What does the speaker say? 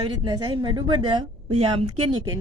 આવી રીતના સાઈડમાં ડૂબા દે, પછી આમ કેની કેની.